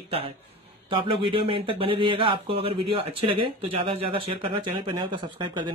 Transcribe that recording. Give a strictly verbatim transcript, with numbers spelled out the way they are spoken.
दिखता है। तो आप लोग वीडियो में एंड तक बने रहिएगा। आपको अगर वीडियो अच्छी लगे तो ज्यादा से ज्यादा शेयर करना, चैनल पर नए हो तो सब्सक्राइब कर देना।